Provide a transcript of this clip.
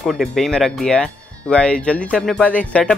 को डिब्बे ही में रख दिया है। तो गाइस जल्दी से अपने पास एक सेटअप।